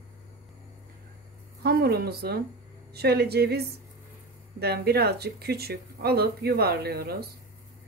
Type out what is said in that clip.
Hamurumuzu şöyle cevizden birazcık küçük alıp yuvarlıyoruz.